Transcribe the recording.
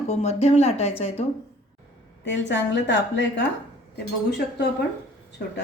मध्यम लाटायचा आहे तो. तेल चांगलं तापलं आहे का ते बघू शकतो आपण. छोटा.